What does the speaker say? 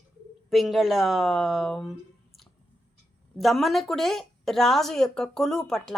పింగళ దమనకుడే రాజు యొక్క కొలువు పట్ల.